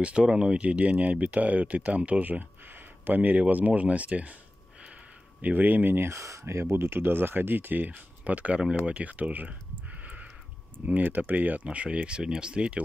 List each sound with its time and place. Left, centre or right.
0.0 s speech: right
5.4 s speech: right
6.0 s speech: right
6.4 s speech: right
8.5 s speech: centre
11.0 s speech: right